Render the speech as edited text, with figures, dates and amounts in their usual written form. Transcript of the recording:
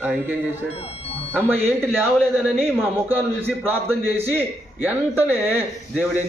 ఇంకేం చేశాడు? అమ్మ ఏంటి లేవలేదనని మా ముఖాలు చూసి ప్రార్థన చేసి వెంటనే దేవుడు ఏం